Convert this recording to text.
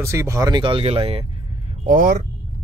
से ही बाहर निकाल के लाए हैं। और।